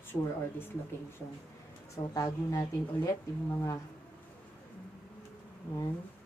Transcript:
Or dislocation. So, tago natin ulit yung mga yan.